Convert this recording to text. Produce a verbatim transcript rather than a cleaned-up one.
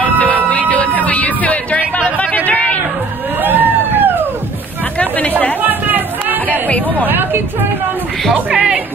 Don't do it. We do it because we used to it. Drink, motherfucking drink. I can't finish that. I gotta wait. Hold on. I'll keep turning on. Okay.